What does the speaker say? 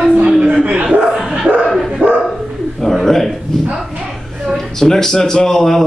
All right. Okay. So next set's all a la